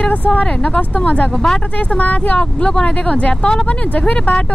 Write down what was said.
सहर हेर्न कस्तो मजाको, बाटो चाहिँ यस्तो माथि अग्लो बनाइदिएको हुन्छ, यहाँ तल पनि हुन्छ फेरि बाटो।